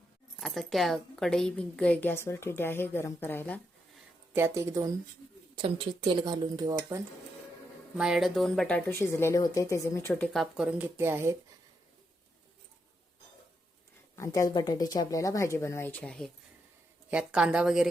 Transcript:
आता कढई मी गॅसवर ठेवली आहे गरम करायला. त्यात 1-2 चमचे तेल घालून घेऊ आपण. माझ्याकडे 2 बटाटे शिजलेले होते, त्याचे मी छोटे काप करून घेतले आहेत आणि त्याच बटाट्याची आपल्याला भाजी बनवायची आहे. यात कांदा वगैरे.